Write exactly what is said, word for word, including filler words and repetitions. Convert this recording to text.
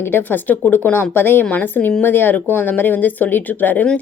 என்கிட்ட ஃபஸ்ட்டு கொடுக்கணும், அப்போ தான் என் மனசு நிம்மதியாக இருக்கும் அந்த மாதிரி வந்து சொல்லிட்டு இருக்கிறாரு.